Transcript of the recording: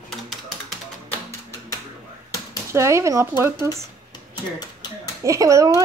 Should I even upload this? Sure. Yeah,